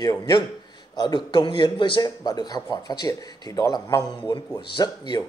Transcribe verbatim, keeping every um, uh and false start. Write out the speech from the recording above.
Nhiều nhưng được cống hiến với sếp và được học hỏi phát triển thì đó là mong muốn của rất nhiều.